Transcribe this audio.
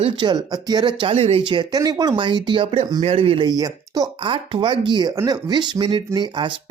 હલચલ અત્યારે ચાલી રહી છે તેની પણ માહિતી આપણે મેળવી લઈએ. તો 8 વાગ્યે અને 20 મિનિટની આસપાસ.